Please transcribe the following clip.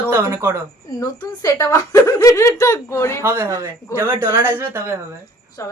করতে হবে না, করো। নতুন সেটআপ আমাদের, এটা গরিব। হবে হবে, যবে ডলার আসবে তবে হবে।